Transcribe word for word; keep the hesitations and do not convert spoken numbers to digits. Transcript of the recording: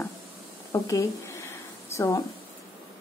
Okay, so.